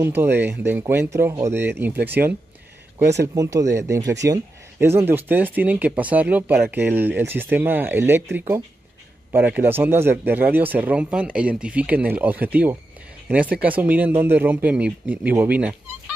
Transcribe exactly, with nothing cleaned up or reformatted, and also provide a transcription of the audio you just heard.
Punto de, de encuentro o de inflexión. ¿Cuál es el punto de, de inflexión? Es donde ustedes tienen que pasarlo para que el, el sistema eléctrico, para que las ondas de, de radio se rompan e identifiquen el objetivo. En este caso, miren dónde rompe mi, mi, mi bobina.